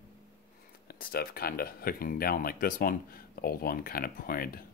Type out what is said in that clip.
Instead of kind of hooking down like this one, the old one kind of pointed